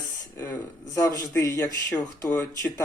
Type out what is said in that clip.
Завжди, якщо хто читає.